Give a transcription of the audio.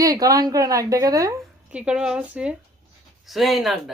গড়াং করে নাক ডেকে দেবে, কি করবে আবার শুয়ে? শুয়েই নাক।